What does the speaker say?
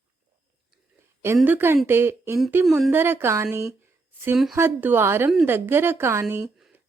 ఎందుకంటే ఇంటి ముందర కానీ సింహద్వారం దగ్గర కానీ.